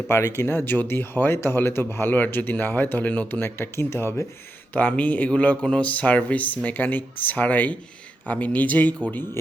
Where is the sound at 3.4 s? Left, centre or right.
Left.